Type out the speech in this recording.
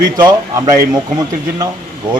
আমরা এই মুখ্যমন্ত্রীর জন্য।